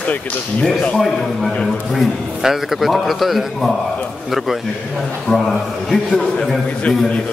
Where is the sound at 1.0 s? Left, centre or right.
Centre.